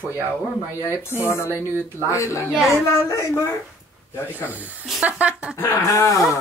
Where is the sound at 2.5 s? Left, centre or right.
Centre.